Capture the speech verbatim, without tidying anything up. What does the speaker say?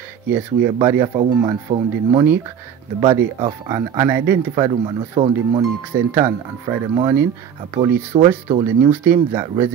Yes, we have body of a woman found in Monique. The body of an unidentified woman was found in Monique Saint Ann on Friday morning. A police source told the news team that residents